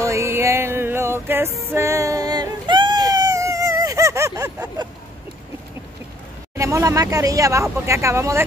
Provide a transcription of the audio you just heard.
Voy a enloquecer. Tenemos la mascarilla abajo porque acabamos de